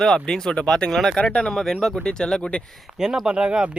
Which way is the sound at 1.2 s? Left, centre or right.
Left.